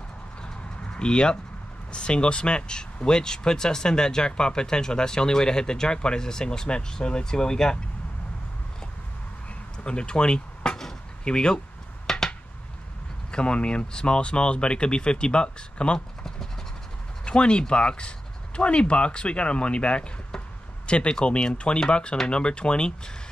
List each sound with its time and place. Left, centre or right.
0.9 s speech: left
9.8 s speech: left
12.1 s a sound: centre
13.3 s speech: left